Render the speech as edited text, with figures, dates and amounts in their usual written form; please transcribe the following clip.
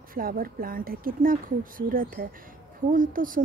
Flower plant है, कितना खूबसूरत है। फूल तो।